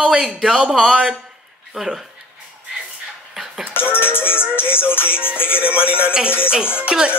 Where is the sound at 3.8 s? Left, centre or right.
Left.